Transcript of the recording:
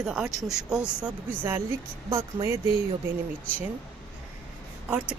De açmış olsa bu güzellik bakmaya değiyor benim için. Artık.